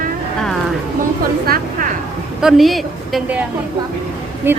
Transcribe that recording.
อ่า มงคลทรัพย์ค่ะ ต้นนี้แดงๆนี่มี